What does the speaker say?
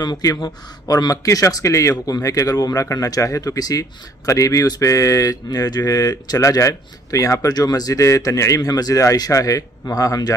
मुकीम हो। और मक्की शख्स के लिए ये हुक्म है कि अगर वो उम्रा करना चाहे तो किसी करीबी उस पर जो है चला जाए। तो यहाँ पर जो मस्जिद तनईम है, मस्जिद आयशा है, वहाँ हम जाएँ।